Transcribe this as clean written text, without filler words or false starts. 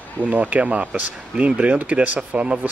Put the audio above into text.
o Nokia Mapas. Lembrando que dessa forma